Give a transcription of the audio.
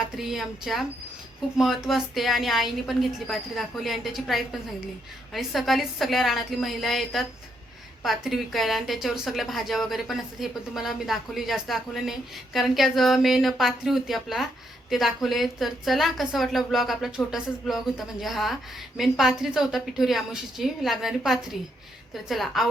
पाथरी आमच्या खूप महत्त्व असते आणि आईने पण घेतली पाथरी, दाखवली आणि त्याची प्राईस पण सांगितली. आणि सकाळीच सगळ्या रानातली महिला येतात पाथरी विकायला आणि त्याच्यावर सगळ्या भाज्या वगैरे पण असतात. हे पण तुम्हाला मी दाखवली, जास्त दाखवले नाही कारण की आज मेन पाथरी होती आपला, ते दाखवले. तर चला, कसं वाटलं ब्लॉग? आपला छोटासाच ब्लॉग होता, म्हणजे हा मेन पाथरीचा होता, पिठोरी आमोशीची लागणारी पाथरी. तर चला.